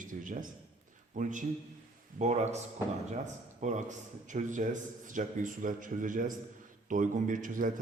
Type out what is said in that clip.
Değiştireceğiz. Bunun için boraks kullanacağız. Boraks çözeceğiz. Sıcak bir suda çözeceğiz. Doygun bir çözelti.